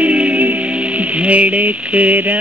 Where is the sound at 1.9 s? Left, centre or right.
Right.